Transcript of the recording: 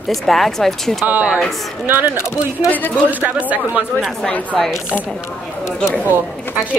This bag, so I have two tote bags. No. Well, you can always, we'll just grab a second one from that same place. Okay. Look for. Actually,